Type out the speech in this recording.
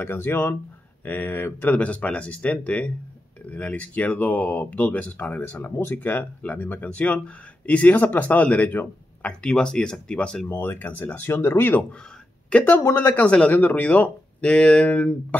La canción, tres veces para el asistente, el izquierdo dos veces para regresar la música, la misma canción. Y si dejas aplastado el derecho, activas y desactivas el modo de cancelación de ruido. ¿Qué tan buena es la cancelación de ruido?